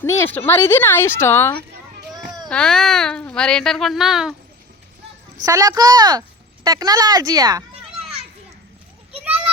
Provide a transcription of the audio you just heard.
నీ ఇష్టం. మరి ఇది నా ఇష్టం. మరి ఏంటనుకుంటున్నావు? సలకు టెక్నాలజీయా?